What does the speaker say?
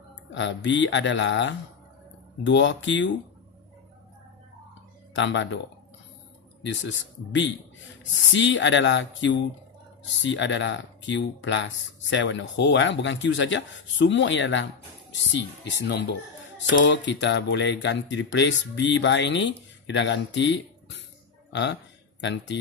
B adalah 2Q tambah 2. This is B. C adalah Q. C adalah Q plus 7. The whole, bukan Q saja. Semua ini adalah C is number. So kita boleh ganti, replace B by ini. Kita ganti.